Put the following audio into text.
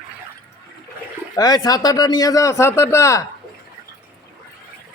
এই ছাতাটা নিয়ে যাও, ছাতাটা।